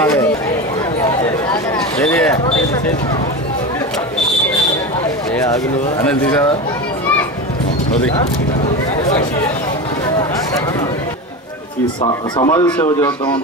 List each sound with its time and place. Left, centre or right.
2.0 s a sound: centre
12.0 s speech: centre
12.6 s a man's voice: centre